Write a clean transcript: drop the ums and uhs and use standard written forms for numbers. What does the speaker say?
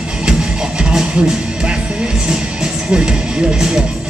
A concrete fascination, scraping the edge of.